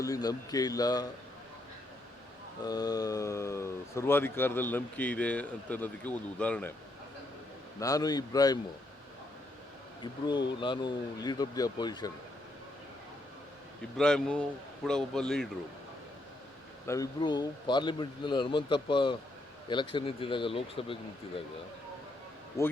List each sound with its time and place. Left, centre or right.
0.0 s speech: centre
2.6 s speech: centre
7.8 s speech: centre
10.0 s speech: centre
13.9 s a man's voice: centre
16.8 s speech: centre
22.6 s speech: centre